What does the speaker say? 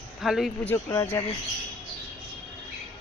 ভালোই পুজো করা যাবে।